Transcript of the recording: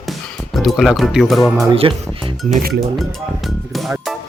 બધું કલાકૃતિઓ કરવામાં આવી છે નેક્સ્ટ લેવલની. મિત્રો, આ.